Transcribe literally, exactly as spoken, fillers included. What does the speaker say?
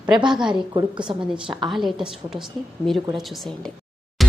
ప్రభా గారి కొడుకు సంబంధించిన ఆ లేటెస్ట్ ఫొటోస్ని మీరు కూడా చూసేయండి.